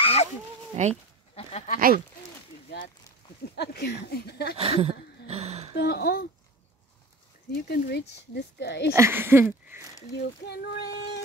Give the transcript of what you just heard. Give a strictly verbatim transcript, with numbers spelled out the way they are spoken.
Ay. Ay. Tao. You can reach the sky. You can reach.